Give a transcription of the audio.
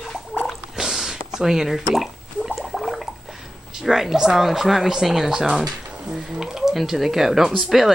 Swinging her feet. She's writing a song. She might be singing a song into the cup. Don't spill it.